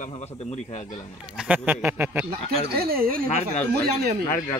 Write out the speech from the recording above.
আমার বাসাতে মুড়ি খাওয়া গেলাম। মুড়ি আনি আমি।